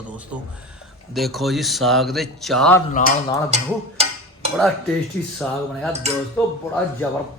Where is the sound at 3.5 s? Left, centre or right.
Right.